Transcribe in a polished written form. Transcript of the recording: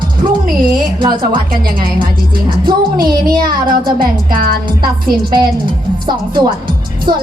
พรุ่งนี้เราจะวัดกันยังไงคะจีจี้คะ พรุ่งนี้เนี่ยเราจะแบ่งการตัดสินเป็น 2 ส่วน ส่วน